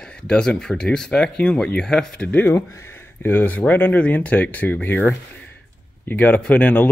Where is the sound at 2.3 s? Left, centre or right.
Left.